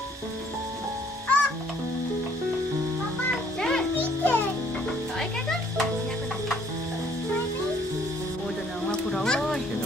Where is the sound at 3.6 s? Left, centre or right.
Centre.